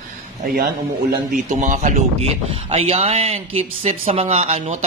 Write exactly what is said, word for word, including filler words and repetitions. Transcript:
Ayan, umuulan dito mga kalugit. Ayan, keep safe sa mga ano,